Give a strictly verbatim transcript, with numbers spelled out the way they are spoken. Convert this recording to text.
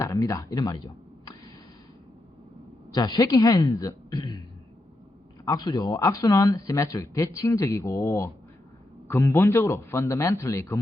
다릅니다. 이런 말이죠. 자, shaking hands. 악수죠. 악수는 symmetric, 대칭적이고 근본적으로 fundamentally.